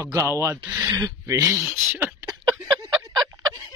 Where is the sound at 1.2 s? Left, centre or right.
Right.